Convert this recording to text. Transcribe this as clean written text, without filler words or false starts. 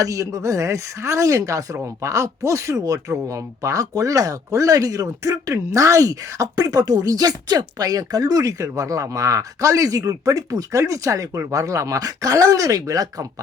என்பவன் சாராயம் காசுறவன்பா, போஸ்டர் ஓட்டுறவன்பா, கொள்ளை அடிக்கிறவன், திருட்டு நாய். அப்படிப்பட்ட ஒரு எச்ச பையன் கல்லூரிகள் வரலாமா? காலேஜுகள் படிப்பு கல்விச்சாலைக்குள் வரலாமா? கலங்கரை விளக்கம்பா.